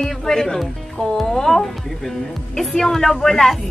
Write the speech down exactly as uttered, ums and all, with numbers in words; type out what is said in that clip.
Favorite ko is yung Lobolas.